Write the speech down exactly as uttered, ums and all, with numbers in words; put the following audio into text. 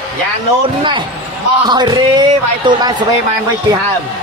យ៉ាងនួនណែអស់ហើយរេវាយទូលបានសវេបានវិញពីហើម។